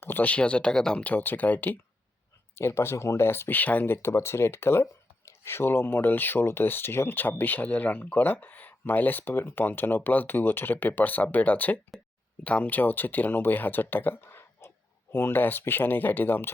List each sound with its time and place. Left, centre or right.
0.0 s speech: left; by 1.0 s centre
1.0 s speech: left
3.9 s speech: left